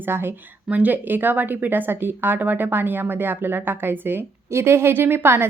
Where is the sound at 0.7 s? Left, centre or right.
Right.